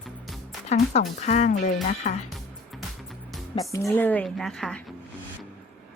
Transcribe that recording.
ทั้งสองข้างเลยนะคะ แบบนี้เลยนะคะ